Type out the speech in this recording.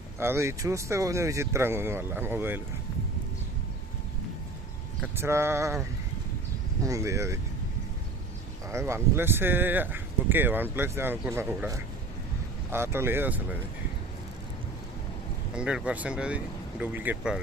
అది చూస్తే కొంచెం విచిత్రంగా ఉంది. మళ్ళీ మొబైల్ కచ్చరా ఉంది అది. అది one plus okay, one plus అనుకున్నా కూడా అట్లా లేదు అసలు. అది 100% అది డూప్లికేట్ ప్రోడక్ట్.